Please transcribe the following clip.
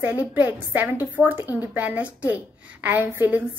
Celebrate 74th Independence Day. I am feeling